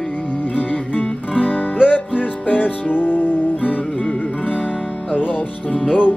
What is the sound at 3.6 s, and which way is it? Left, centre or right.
Music, left.